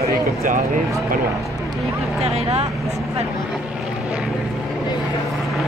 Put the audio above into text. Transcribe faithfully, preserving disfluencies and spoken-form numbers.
L'hélicoptère arrive, c'est pas loin. L'hélicoptère est là, ils sont pas loin.